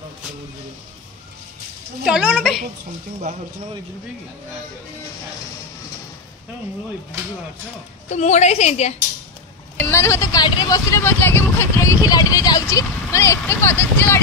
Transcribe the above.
ଚଲଉନ ବେ। ସମଥିଙ୍ଗ ବାହାରୁଛି ନା ଇଭିଲ୍ ପିଇକି? ତୋ ମୁହଁଟା ବି ସେମିତିଆ। ଏମାନେ ମତେ ଗାଡ଼ିରେ ବସିଲେ ମତେ ଲାଗେ ମୁଁ ଖତରୋ କି ଖିଲାଡ଼ିରେ ଯାଉଛି, ମାନେ ଏତେ କଦର୍ଯ୍ୟ ଗାଡ଼ି।